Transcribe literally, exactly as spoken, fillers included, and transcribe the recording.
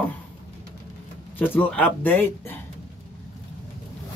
Just a little update.